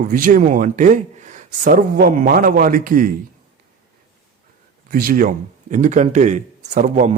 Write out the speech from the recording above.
విజయము అంటే సర్వ మానవాళికి విజయం. ఎందుకంటే సర్వ